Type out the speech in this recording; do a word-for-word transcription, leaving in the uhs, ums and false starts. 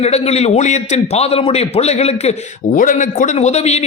இடங்களில் ஊழியத்தின் பாதலமுடைய பிள்ளைகளுக்கு உடனுக்குடன் உதவியை.